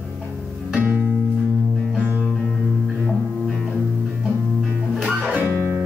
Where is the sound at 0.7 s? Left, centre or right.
Centre.